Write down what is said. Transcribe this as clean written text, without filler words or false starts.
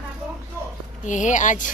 ये है आज।